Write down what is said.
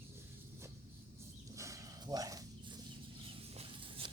What?